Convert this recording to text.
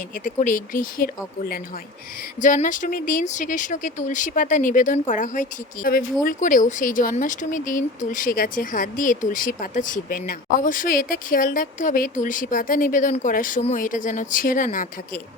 এতে করে গৃহের অকল্যাণ হয়। জন্মাষ্টমীর দিন শ্রীকৃষ্ণকে তুলসী পাতা নিবেদন করা হয় ঠিকই, তবে ভুল করেও সেই জন্মাষ্টমীর দিন তুলসী গাছে হাত দিয়ে তুলসী পাতা ছিঁড়বেন না। অবশ্যই এটা খেয়াল রাখতে হবে, তুলসী পাতা নিবেদন করার সময় এটা যেন ছেঁড়া না থাকে।